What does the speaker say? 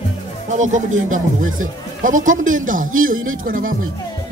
Mavoko mudenga, munhu wese, mavoko mudenga. Iyo inoitwa navamwe.